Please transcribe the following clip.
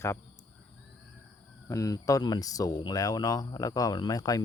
ครับ มันต้นมันสูงแล้วเนาะแล้วก็มันไม่ค่อย